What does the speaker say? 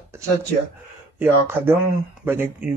saja. Ya kadang banyak.